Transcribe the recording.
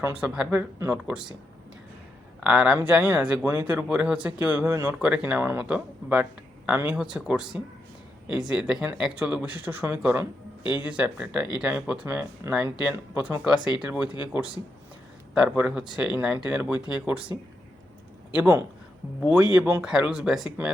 Forms of ভার্বের note করছি। আর আমি জানি না যে গণিতের উপরে হচ্ছে কেউ এভাবে নোট করে কিনা আমার মতো, বাট আমি হচ্ছে করছি। এই যে দেখেন, এক চলক বিশিষ্ট সমীকরণ, এই যে চ্যাপ্টারটা, এটা আমি প্রথমে 9 10, প্রথম ক্লাস 8-এর বই থেকে করছি, তারপরে হচ্ছে এই 9 10-এর বই থেকে করছি, এবং বই এবং খায়রুলস বেসিক ম্যাথ।